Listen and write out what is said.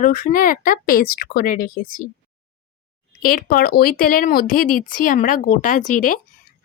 রসুনের একটা পেস্ট করে রেখেছি। এরপর ওই তেলের মধ্যে দিচ্ছি আমরা গোটা জিরে।